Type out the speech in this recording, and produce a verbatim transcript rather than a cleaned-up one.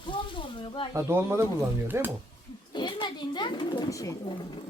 Tohum da olmuyor gayet. Ha, dolmada kullanılıyor değil mi o? Yermediğinden Şey, dolma.